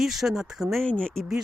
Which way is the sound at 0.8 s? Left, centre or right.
Centre.